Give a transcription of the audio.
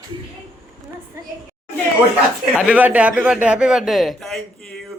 Happy birthday, happy birthday, happy birthday. Thank you.